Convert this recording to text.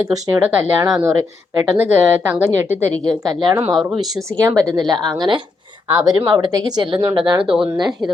കൃഷ്ണയുടെ കല്യാണമെന്ന് പറയും. പെട്ടെന്ന് തങ്കം ഞെട്ടിത്തരിക്കും. കല്യാണം അവർക്ക് വിശ്വസിക്കാൻ പറ്റുന്നില്ല. അങ്ങനെ അവരും അവിടത്തേക്ക് ചെല്ലുന്നുണ്ടെന്നാണ് തോന്നുന്നത്. ഇത്.